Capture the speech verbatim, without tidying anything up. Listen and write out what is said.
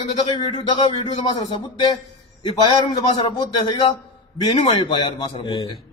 دغه ویډیو دغه ویډیو زما سره ثبوت دی، F I R هم زما سره پروت دی، صحیح ده، بې نومه F I R ما سره پروت دی.